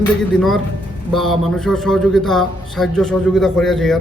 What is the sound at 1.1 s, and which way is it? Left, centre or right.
A man's voice, centre.